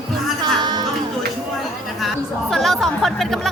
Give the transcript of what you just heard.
พลาดค่ะต้องมีตัวช่วยนะคะ ส่วนเราสองคนเป็นกำลัง